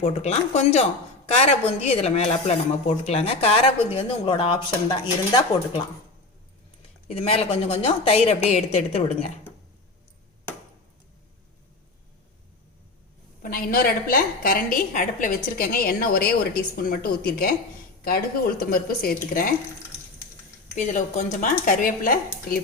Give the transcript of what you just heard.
போட்டுக்கலாம். கொஞ்சம் காரா பூந்தியும் இதில் மேலாப்பில் நம்ம போட்டுக்கலாங்க. காரா பூந்தி வந்து உங்களோட ஆப்ஷன் தான், இருந்தால் போட்டுக்கலாம். இது மேலே கொஞ்சம் கொஞ்சம் தயிர் அப்படியே எடுத்து எடுத்து விடுங்க. இப்போ நான் இன்னொரு அடுப்பில் கரண்டி அடுப்பில் வச்சுருக்கேங்க. எண்ணெய் ஒரே ஒரு டீஸ்பூன் மட்டும் ஊற்றிருக்கேன். கடுகு உளுத்தம் பருப்பு சேர்த்துக்கிறேன். இப்போ இதில் கொஞ்சமாக கருவேப்பிலை கிள்ளி.